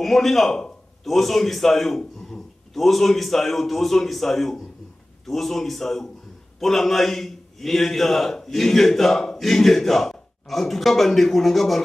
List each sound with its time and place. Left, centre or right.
0.0 s a man's voice: centre